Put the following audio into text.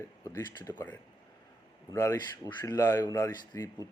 অধিষ্ঠিত করেন। উনার উসিল্লায় উনার স্ত্রী।